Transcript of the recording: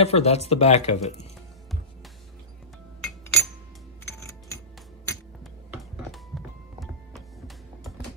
That's the back of it.